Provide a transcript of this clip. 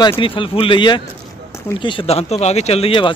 इतनी फल फूल रही है, उनके सिद्धांतों पर आगे चल रही है।